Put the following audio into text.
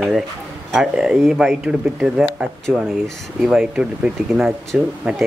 അതെ, ഈ white ഉടുപ്പിട്ടത് അച്ചുവാണ് guys. ഈ വൈറ്റ് ഉടുപ്പിട്ടിരിക്കുന്ന അച്ചു മറ്റേ.